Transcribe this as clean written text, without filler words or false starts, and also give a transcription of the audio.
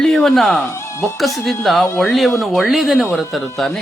ಒಳ್ಳೆಯವನ ಬೊಕ್ಕಸದಿಂದ ಒಳ್ಳೆಯವನು ಒಳ್ಳೆಯದನ್ನೇ ಹೊರತರುತ್ತಾನೆ.